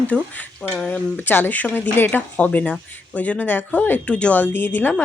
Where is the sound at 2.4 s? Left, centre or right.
Left.